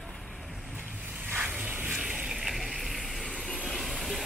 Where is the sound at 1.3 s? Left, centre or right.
Right.